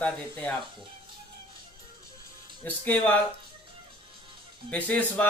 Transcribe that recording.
देते हैं आपको। इसके बाद विशेष बात।